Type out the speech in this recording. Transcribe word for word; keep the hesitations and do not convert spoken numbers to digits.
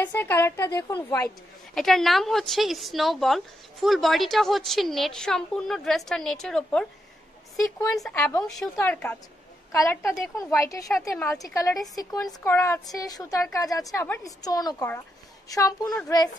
ড্রেসের কালারটা দেখুন হোয়াইট, এটার নাম হচ্ছে স্নোবল। ফুল বডিটা হচ্ছে নেট, সম্পূর্ণ ড্রেসটা নেটের ওপর সিকোয়েন্স এবং সুতার কাজ। কালারটা দেখুন হোয়াইটের সাথে মাল্টি কালারের সিকোয়েন্স করা আছে, সুতার কাজ আছে, আবার স্টোনও করা। সম্পূর্ণ ড্রেস।